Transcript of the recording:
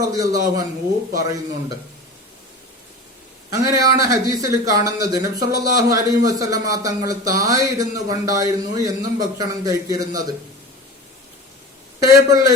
റളിയല്ലാഹു അൻഹു പറയുന്നുണ്ട്. അങ്ങനെയാണ് ഹദീസിൽ കാണുന്നത്. നബി സല്ലല്ലാഹു അലൈഹി വസല്ലമ തങ്ങൾ താഴെ ഇരുന്നു കൊണ്ടായിരുന്നു എന്നും ഭക്ഷണം കഴിച്ചിരുന്നത്. ടേബിളിൽ.